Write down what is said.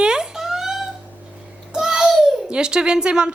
Jeszcze więcej mam.